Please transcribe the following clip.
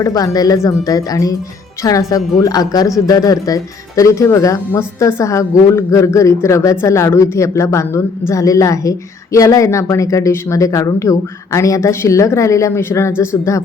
बांधायला जमतायत आणि छान असा गोल आकारसुद्धा धरतायत. तर इथे बघा, मस्त असा हा गोल गरगरीत रव्याचा लाडू इथे आपला बांधून झालेला आहे. याला आहे ना आपण एका डिशमध्ये काढून ठेवू आणि आता शिल्लक राहिलेल्या मिश्रणाचं सुद्धा.